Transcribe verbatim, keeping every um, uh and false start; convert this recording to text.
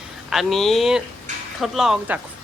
อันนี้ทดลองจาก